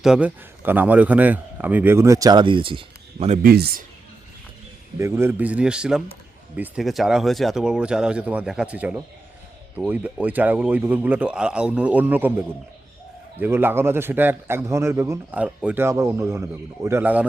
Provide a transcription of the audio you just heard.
হবে, কারণ আমার ওখানে আমি বেগুনের চারা দিয়েছি, মানে বীজ, বেগুনের বীজ নিয়ে এসেছিলাম, বীজ থেকে চারা হয়েছে, এত বড় বড় চারা হয়েছে, তোমার দেখাচ্ছি চলো। তো ওই চারাগুলো, ওই বেগুনগুলো তো অন্যরকম বেগুন, যেগুলো লাগানো আছে সেটা এক ধরনের বেগুন, আর ওইটা আবার অন্য ধরনের বেগুন। ওইটা লাগানো।